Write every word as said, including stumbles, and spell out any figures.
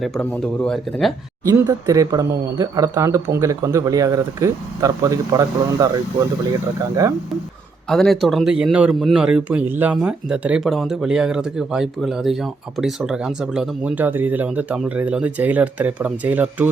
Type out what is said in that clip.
திரைப்படம் வந்து உருவாயிருக்குதுங்க. இந்த திரைப்படமும் வந்து அடுத்த ஆண்டு பொங்கலுக்கு வந்து வெளியாகிறதுக்கு தற்போதைக்கு படக்குழு வந்து அறிவிப்பு வந்து வெளியிட்டிருக்காங்க. அதனைத் தொடர்ந்து என்ன ஒரு முன் அறிவிப்பும் இல்லாமல் இந்த திரைப்படம் வந்து வெளியாகிறதுக்கு வாய்ப்புகள் அதிகம் அப்படி சொல்கிற கான்செப்டில் வந்து மூன்றாவது ரீதியில் வந்து தமிழ் ரீதியில் வந்து ஜெயிலர் திரைப்படம் ஜெயிலர் டூ.